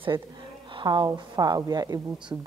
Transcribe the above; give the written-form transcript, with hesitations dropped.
How far we are able to.